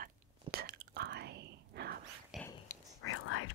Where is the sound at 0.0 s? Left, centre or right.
Right.